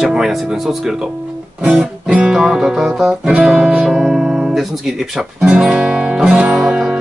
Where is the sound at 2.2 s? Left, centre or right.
Centre.